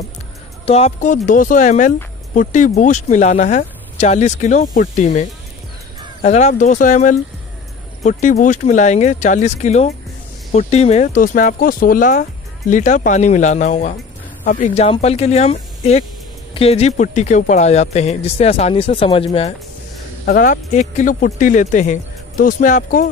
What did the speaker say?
तो आपको 200 ml putty boost मिलाना है 40 किलो पुट्टी में। अगर आप 200 ml putty boost मिलाएंगे 40 किलो पुट्टी में तो उसमें आपको 16 लीटर पानी मिलाना होगा। अब एग्जाम्पल के लिए हम 1 kg putty के ऊपर आ जाते हैं जिससे आसानी से समझ में आए। अगर आप 1 किलो पुट्टी लेते हैं तो उसमें आपको